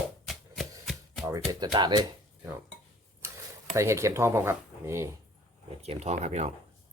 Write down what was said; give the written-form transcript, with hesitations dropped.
เอาไปเผ็ดจัดๆเลยพี่น้อง ใส่เห็ดเข็มทองพร้อมครับนี่เห็ดเข็มทองครับพี่น้อง